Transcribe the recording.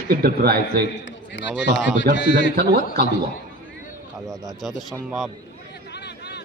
এন্টারপ্রাইজের নবদা। 5 নম্বর জার্সিধারী খেলোয়াড় কালুয়া। কালুয়াদা যত সম্ভব।